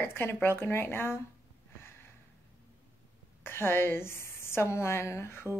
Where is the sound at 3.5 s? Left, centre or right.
Left.